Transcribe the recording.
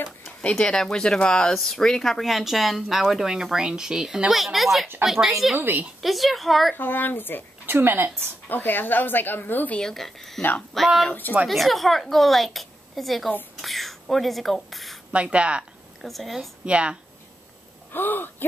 They did a Wizard of Oz reading comprehension. Now we're doing a brain sheet. And then we're going to watch a brain movie. Does your heart... How long is it? 2 minutes. Okay, I was like, a movie, okay. No. But Mom, no, it's just What, does your heart go like, does it go, or does it go? Like that. Goes like this? Yeah.